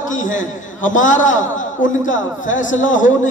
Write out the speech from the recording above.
की हैं, हमारा उनका फैसला हो।